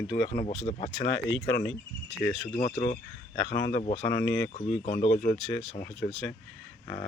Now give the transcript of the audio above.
কিন্তু এখনও বসাতে পারছে না এই কারণেই যে শুধুমাত্র এখন আমাদের বসানো নিয়ে খুবই গণ্ডগোল চলছে, সমস্যা চলছে।